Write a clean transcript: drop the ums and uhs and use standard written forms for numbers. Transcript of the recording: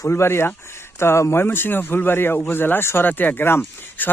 ফুলবাড়িয়া, তো ময়মনসিংহ ফুলবাড়িয়া উপজেলা সরাতিয়া গ্রাম।